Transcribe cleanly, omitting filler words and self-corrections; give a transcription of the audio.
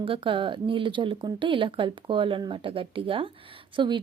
నీళ్ళు చల్లుకుంటూ ఇలా కలుపుకోవాలన్నమాట గట్టిగా. సో.